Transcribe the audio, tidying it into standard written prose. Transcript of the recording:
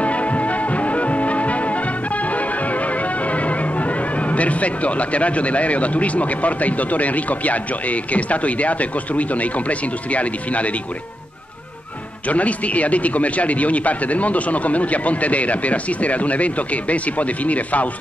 Perfetto l'atterraggio dell'aereo da turismo che porta il dottor Enrico Piaggio e che è stato ideato e costruito nei complessi industriali di Finale Ligure. Giornalisti e addetti commerciali di ogni parte del mondo sono convenuti a Pontedera per assistere ad un evento che ben si può definire fausto.